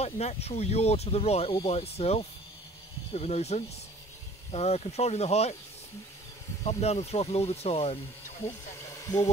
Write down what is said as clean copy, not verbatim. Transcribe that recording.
Natural yaw to the right all by itself. It's a bit of a nuisance. Controlling the heights, up and down the throttle all the time. More.